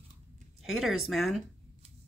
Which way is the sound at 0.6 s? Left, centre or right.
Centre.